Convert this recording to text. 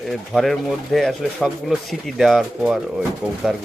ঘরের মধ্যে আসলে সবগুলো সিটি দেওয়ার পর ওই কবুতর।